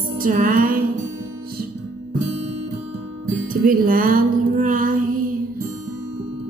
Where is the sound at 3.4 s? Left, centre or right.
Right.